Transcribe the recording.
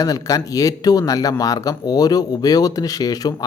നിലനിൽക്കാൻ ഏറ്റവും നല്ല മാർഗം ഓരോ ഉപയോഗത്തിന് ശേഷവും.